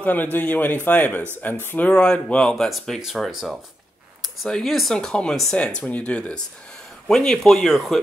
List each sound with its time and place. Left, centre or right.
0.0 s speech: left
1.9 s speech: centre
3.0 s speech: centre